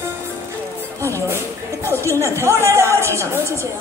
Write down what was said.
哎呦，桌顶那好，来来，我试试，我试试。